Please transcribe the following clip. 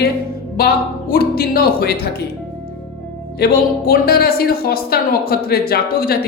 বা উত্তীর্ণ হয়ে থাকে। এবং কন্যা রাশির হস্তা নক্ষত্রের জাতক।